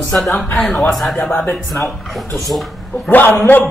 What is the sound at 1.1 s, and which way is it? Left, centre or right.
Speech, left.